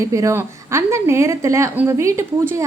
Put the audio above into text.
நடைபெறும். அந்த நேரத்தில் உங்கள் வீட்டு பூஜை